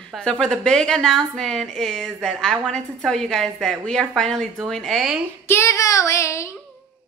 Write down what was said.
So for the big announcement is that I wanted to tell you guys that we are finally doing a giveaway.